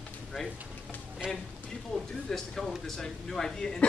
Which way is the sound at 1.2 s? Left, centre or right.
Centre.